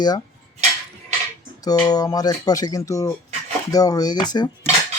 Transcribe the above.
তো আমার এক পাশে কিন্তু দেওয়া হয়ে গেছে।